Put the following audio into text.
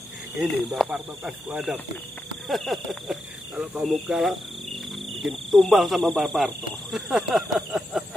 Ini Mbah Parto kan kuhadapi. Kalau kamu kalah, bikin tumbal sama Mbah Parto.